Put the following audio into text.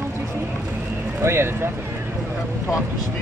Oh yeah, the truck. Talk to Steve.